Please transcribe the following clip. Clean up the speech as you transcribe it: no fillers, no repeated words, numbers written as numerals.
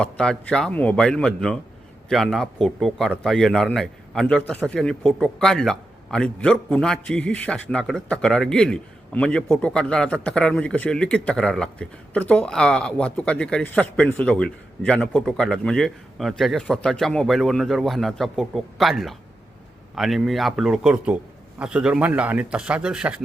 स्वतःच्या मोबाईलमधनं त्यांना फोटो काढता येणार नाही. आणि जर तसा त्यांनी फोटो काढला आणि जर कुणाचीही शासनाकडे तक्रार गेली, म्हणजे फोटो काढताना आता तक्रार म्हणजे कशी लिखित तक्रार लागते, तर तो वाहतूक अधिकारी सस्पेंडसुद्धा होईल ज्यानं फोटो काढला. म्हणजे त्याच्या स्वतःच्या मोबाईलवरनं जर वाहनाचा फोटो काढला आणि मी अपलोड करतो असं जर म्हणला आणि तसा जर शासना.